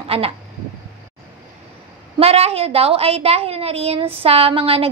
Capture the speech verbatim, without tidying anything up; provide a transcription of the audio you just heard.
Anak. Marahil daw ay dahil na rin sa mga